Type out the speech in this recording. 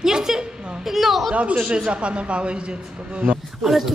Nie chcę. No, Dobrze, że zapanowałeś dziecko. Bo No. Ale to.